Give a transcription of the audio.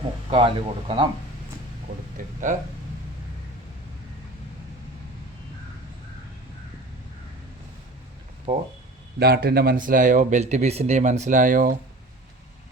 മുക്കാല് കൊടുക്കണം. കൊടുത്തിട്ട് അപ്പോൾ ഡാട്ടിന്റെ മനസ്സിലായോ? ബെൽറ്റ് പീസിന്റെ മനസ്സിലായോ?